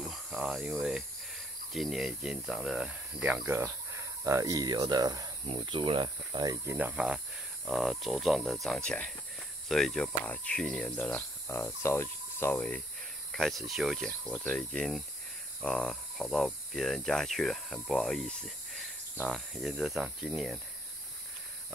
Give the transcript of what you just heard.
啊，因为今年已经长了两个一流的母株了，已经让它茁壮的长起来，所以就把去年的呢稍微开始修剪，我这已经跑到别人家去了，很不好意思。那原则上今年。